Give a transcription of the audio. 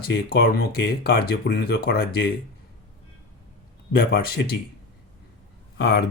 যে কর্মকে কার্যে পরিণত করার যে ব্যাপার সেটি। আর।